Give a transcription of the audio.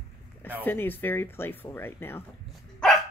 No. Finney's very playful right now.